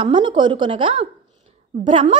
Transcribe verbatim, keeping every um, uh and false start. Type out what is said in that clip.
బ్రహ్మను కోరుకొనగా బ్రహ్మ.